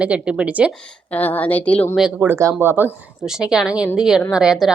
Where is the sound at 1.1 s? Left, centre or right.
Left.